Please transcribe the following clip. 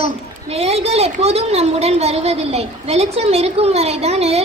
நிழல்கள் எப்போதும் நம்முடன் வருவதில்லை. வெளிச்சம் இருக்கும் வரைதான் நிழல்.